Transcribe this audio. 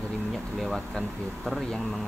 Dari minyak dilewatkan filter yang.